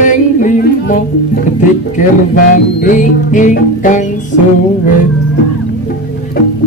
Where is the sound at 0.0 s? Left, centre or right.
Left.